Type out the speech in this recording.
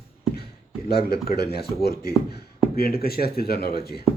हे लागलं कडने असं वरती. पेंड कशी असते जनावराची.